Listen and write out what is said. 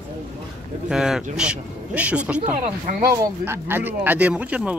Так, 340-тан. Таңдап алды, бөліп алды. Әдемі ғой, 20.